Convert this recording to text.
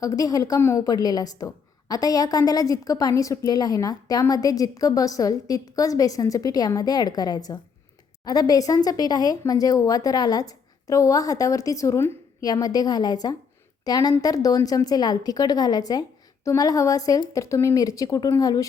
अगदी हलका मऊ पडलेला असतो. आता या कांद्याला जितकं पाणी सुटलेलं आहे ना, त्यामध्ये जितकं बसल तितकंच बेसनचं पीठ यामध्ये ॲड करायचं. आता बेसनचं पीठ आहे म्हणजे ओवा तर आलाच, तर ओवा हातावरती चुरून यामध्ये घालायचा. त्यानंतर 2 चमचे लाल तिखट घालायचं आहे. तुम्हाला हवं असेल तर तुम्ही मिरची कुटून घालू.